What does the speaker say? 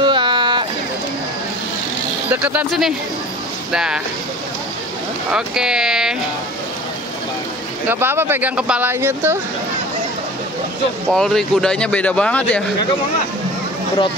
Dua. Deketan sini. Dah. Oke. Gak apa-apa pegang kepalanya tuh. Polri kudanya beda banget ya. Brot.